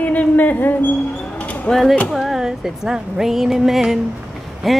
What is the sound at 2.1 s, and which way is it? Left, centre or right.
Speech, centre.